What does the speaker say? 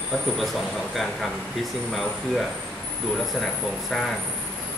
วัตถุประสงค์ของการทำ teasing mount เพื่อดูลักษณะโครงสร้าง